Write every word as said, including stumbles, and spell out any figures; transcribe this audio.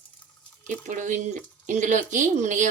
ఇప్పుడు ఇందులోకి మునిగే.